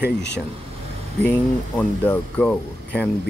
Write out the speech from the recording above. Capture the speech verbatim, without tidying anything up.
Being on the go can be.